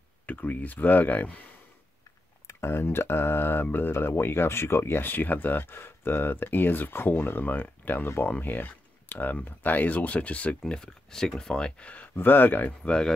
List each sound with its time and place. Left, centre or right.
0.3 s speech: left
2.4 s speech: left
10.7 s speech: centre
12.2 s speech: left
12.8 s speech: centre